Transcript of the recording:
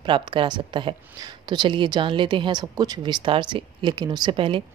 प्राप्त करा सकता है। तो चलिए जान लेते हैं सब कुछ विस्तार से, लेकिन उससे पहले।